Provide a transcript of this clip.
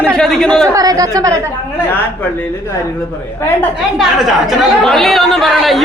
നിഷേധിക്കുന്നത്? അച്ഛൻ പറയട്ടെ, അച്ഛൻ പറയട്ടെ. ഞാൻ പള്ളിയിൽ കാര്യങ്ങൾ പറയാം. പള്ളിയിലൊന്നും പറയണ്ട.